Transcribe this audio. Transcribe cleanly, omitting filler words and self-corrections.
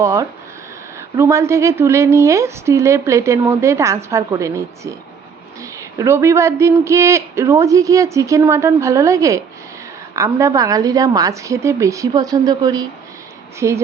পর রুমাল থেকে তুলে নিয়ে স্টিলের প্লেটের মধ্যে ট্রান্সফার করে নিচ্ছি। রবিবার দিনকে রোজই কি আর চিকেন মাটন ভালো লাগে? আমরা বাঙালিরা মাছ খেতে বেশি পছন্দ করি, সেই।